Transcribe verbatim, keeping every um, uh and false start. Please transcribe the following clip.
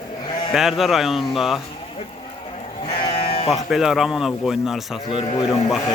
Bərdə rayonunda bax belə Romanov qoyunları satılır. Buyurun baxın.